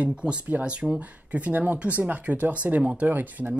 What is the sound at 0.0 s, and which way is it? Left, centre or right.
Speech, centre.